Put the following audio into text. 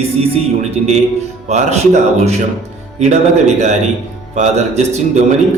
CC യൂണിറ്റിന്റെ വാർഷികാഘോഷം ഇടവക വികാരി ഫാദർ ജസ്റ്റിൻ ഡൊമിനിക്.